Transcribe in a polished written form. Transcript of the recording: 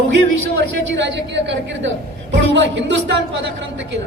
अवघी 20 वर्षाची राजकीय कारकीर्द, पण उभा हिंदुस्थान पादाक्रांत केला.